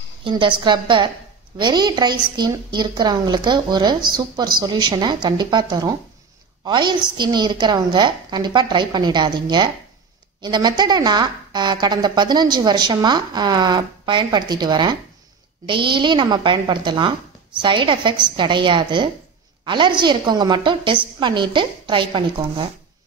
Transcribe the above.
இந்த scrubber very dry skin இருக்கிறவங்களுக்கு ஒரு சூப்பர் சொல்யூஷனை கண்டிப்பாக தரும். ஆயில் ஸ்கின் இருக்கிறவங்க கண்டிப்பாக ட்ரை பண்ணிடாதீங்க. இந்த மெத்தடை நான் கடந்த 15 வருஷமாக பயன்படுத்திட்டு வரேன். டெய்லி நம்ம பயன்படுத்தலாம், சைடு எஃபெக்ட்ஸ் கிடையாது. அலர்ஜி இருக்கவங்க மட்டும் டெஸ்ட் பண்ணிவிட்டு ட்ரை பண்ணிக்கோங்க.